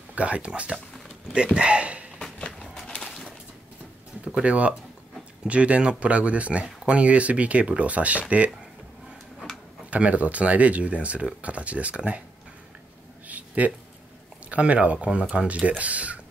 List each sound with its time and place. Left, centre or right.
0.1 s speech: right
2.1 s a sound: centre
2.6 s a sound: centre
2.9 s bird: centre
4.3 s speech: right
9.8 s speech: right
13.6 s speech: right